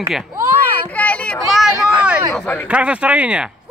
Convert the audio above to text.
Выиграли 2-0! Как настроение?